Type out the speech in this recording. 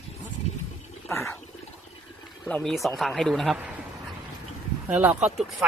เรามีสองถังให้ดูนะครับ แล้วเราก็จุดไฟ